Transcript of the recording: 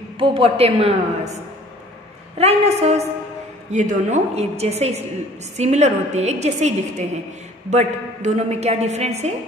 Hippopotamus, rhinoceros, ये दोनों एक जैसे ही सिमिलर होते हैं, एक जैसे ही दिखते हैं, बट दोनों में क्या डिफरेंस है?